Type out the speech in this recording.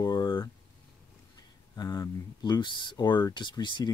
Or loose, or just reseeding.